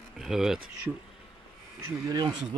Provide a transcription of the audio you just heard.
Evet. Şunu görüyor musunuz?